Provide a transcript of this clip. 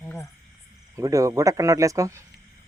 గుడ్డు గుటక్క నోట్లు వేసుకో.